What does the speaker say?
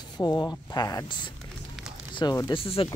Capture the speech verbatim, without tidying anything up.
Four pads. So this is a